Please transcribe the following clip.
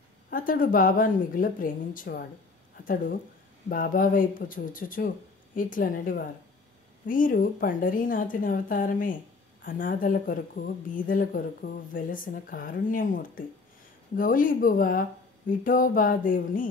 అతడు బాబాను మిగుల ప్రేమించేవాడు. అతడు బాబా వైపు చూచుచూ ఇట్లనడివారు, వీరు పండరీనాథుని అవతారమే, అనాథల కొరకు బీదల కొరకు వెలసిన కారుణ్యమూర్తి, గౌలీబువ విఠోబాదేవుని.